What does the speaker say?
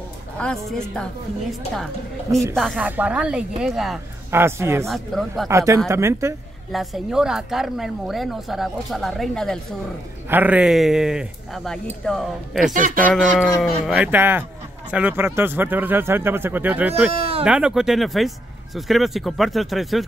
Hace esta fiesta. Mi Pajacuarán le llega. Así es. Más pronto acabar. Atentamente. La señora Carmen Moreno Zaragoza, la reina del sur. Arre. Caballito. Eso es todo. Ahí está. Saludos para todos. Fuerte abrazo. Estamos en contenido YouTube. Dano Contenido en Face. Suscríbete y comparte las tradiciones.